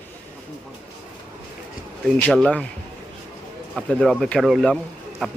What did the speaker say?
তো ইনশাল্লাহ আপনাদের অপেক্ষা রইলাম।